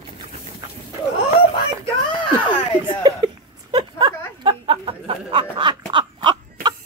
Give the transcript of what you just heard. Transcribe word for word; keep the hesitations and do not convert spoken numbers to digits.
Oh my God! Tucker, I hate you. I swear.